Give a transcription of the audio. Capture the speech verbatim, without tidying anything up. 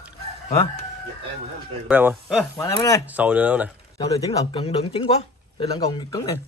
Hả? Đâu không? Ơ, mà này bên đây. Sôi nữa đâu nè. Sao để chín rồi, cứng đừng chín quá. Đây vẫn còn cứng nè.